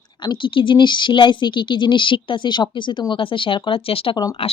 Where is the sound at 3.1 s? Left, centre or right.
Left.